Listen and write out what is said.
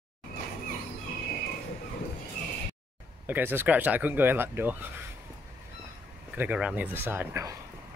Okay, so scratch that, I couldn't go in that door. Gotta go around the other side now.